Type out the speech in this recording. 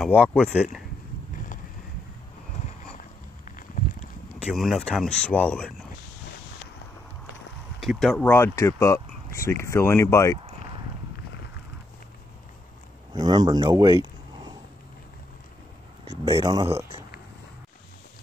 I walk with it. Give them enough time to swallow it. Keep that rod tip up so you can feel any bite. Remember, no weight. Just bait on a hook.